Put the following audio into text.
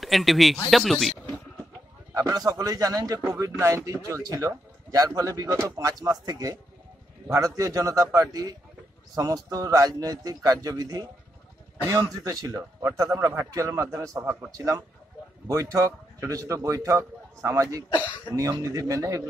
NTV WB। আপনারা সকলেই জানেন যে কোভিড-19 চলছিল, যার ফলে বিগত 5 মাস থেকে ভারতীয় জনতা পার্টি সমস্ত রাজনৈতিক কার্যবিধি নিয়ন্ত্রিত ছিল। অর্থাৎ আমরা ভার্চুয়ালের মাধ্যমে সভা করছিলাম, বৈঠক, ছোট ছোট বৈঠক, সামাজিক নিয়ম নীতি মেনে এগুলো।